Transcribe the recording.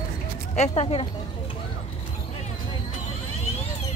Esta, mira.